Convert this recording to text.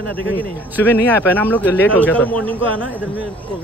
ना, देखा कि नहीं? सुबह नहीं आ पाए ना हम लोग, लेट हो गया था। मॉर्निंग को आना इधर में।